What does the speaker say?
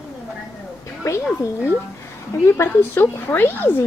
Crazy? Everybody's so crazy.